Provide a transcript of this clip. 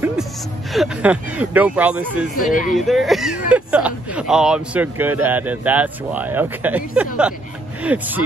No promises there either. So Oh, I'm so good at it. That's why. Okay. You're so good at it.